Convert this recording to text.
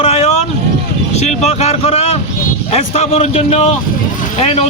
নগরায়ন শিল্প কারখানা স্থাপনের জন্য। এই।